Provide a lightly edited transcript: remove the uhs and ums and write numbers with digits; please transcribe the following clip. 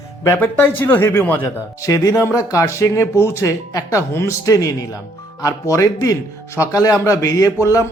ব্যাপারটাই ছিল হেভি মজাদার। সেদিন আমরা কার্শিয়াংয়ে পৌঁছে একটা হোমস্টে নিয়ে নিলাম, আর পরের দিন সকালে আমরা বেরিয়ে পড়লাম।